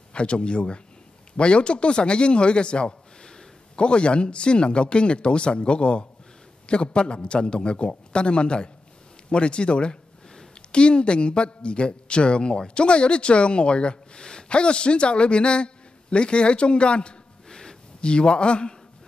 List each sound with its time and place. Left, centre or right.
0.1 s a man's voice: left
17.5 s a sound: left
18.0 s speech: left